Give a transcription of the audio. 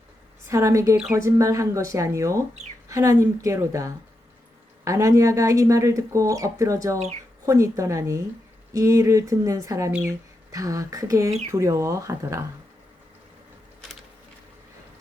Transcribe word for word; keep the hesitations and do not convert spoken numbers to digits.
사람에게 거짓말한 것이 아니요 하나님께로다. 아나니아가 이 말을 듣고 엎드러져 혼이 떠나니 이 일을 듣는 사람이 다 크게 두려워하더라.